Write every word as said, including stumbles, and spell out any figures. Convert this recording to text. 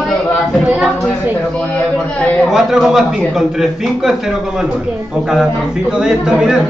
Da cero coma nueve, cero coma nueve por tres. cuatro coma cinco entre cinco es cero coma nueve. Por cada trocito de esto mide.